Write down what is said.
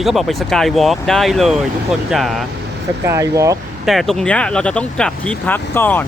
ก็บอกไปสกายวอล์กได้เลยทุกคนจ๋าสกายวอล์กแต่ตรงเนี้ยเราจะต้องกลับที่พักก่อน